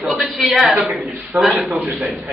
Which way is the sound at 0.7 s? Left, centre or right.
Right.